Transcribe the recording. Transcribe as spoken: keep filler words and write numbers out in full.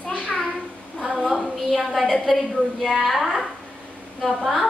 Sehat. Kalau mie yang gak ada terigunya, nggak apa-apa.